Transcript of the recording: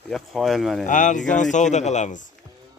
Ya qoyilman. Arzon savdo qilamiz.